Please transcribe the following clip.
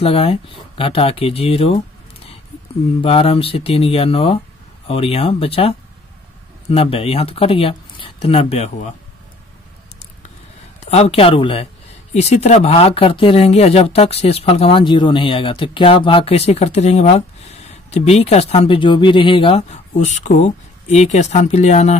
लगाएं, घटा के 0, 12 में से 3 गया 9 और यहाँ बचा 90, यहाँ तो कट गया तो 90 हुआ। तो अब क्या रूल है, इसी तरह भाग करते रहेंगे जब तक शेषफल का मान 0 नहीं आएगा। तो क्या भाग कैसे करते रहेंगे भाग, तो बी का स्थान पे जो भी रहेगा उसको ए के स्थान पे ले आना।